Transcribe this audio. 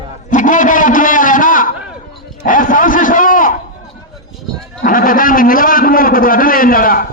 Signal కాడ అడ్డు వేయాలి అన్నా. ఏ సౌండ్ సిస్టము అన్న పెద్ద మీరు నిలబడుతున్నారు, కొద్దిగా అడ్డు వేయండి ఆడ.